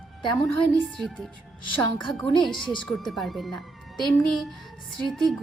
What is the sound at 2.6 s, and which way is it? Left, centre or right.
Speech, left.